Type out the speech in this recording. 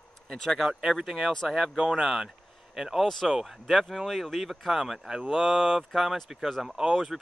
And check out everything else I have going on. And also, definitely leave a comment. I love comments because I'm always